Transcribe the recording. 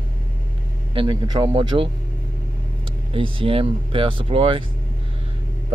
Engine control module, ECM power supply.